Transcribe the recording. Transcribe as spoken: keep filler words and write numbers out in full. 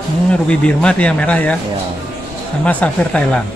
Hmm, ruby Birma itu yang merah ya. Ya. Sama safir Thailand.